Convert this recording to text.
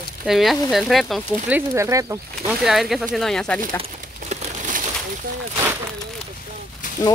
Terminaste el reto, cumpliste el reto. Vamos a ir a ver qué está haciendo doña Sarita. No.